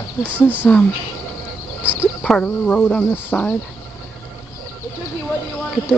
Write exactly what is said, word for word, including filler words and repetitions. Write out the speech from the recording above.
This is um, part of the road on this side. Get